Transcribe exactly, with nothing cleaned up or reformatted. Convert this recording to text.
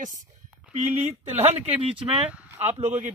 इस पीली तिलहन के बीच में आप लोगों के।